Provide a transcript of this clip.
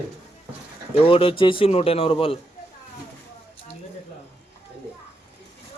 ఒకటి వచ్చేసి 180 రూపాయలు.